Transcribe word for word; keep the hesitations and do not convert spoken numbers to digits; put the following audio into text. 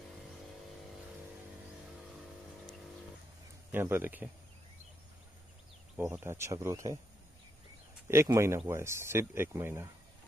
यहाँ पर देखिए बहुत अच्छा ग्रोथ है। एक महीना हुआ है, सिर्फ एक महीना।